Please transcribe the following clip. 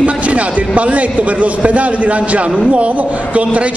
Immaginate il balletto per l'ospedale di Lanciano nuovo con